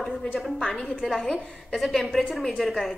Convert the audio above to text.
जे आपण पाणी घेतलेलं आहे त्याचं टेम्परेचर मेजर करायचं.